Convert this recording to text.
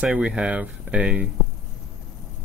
Say we have a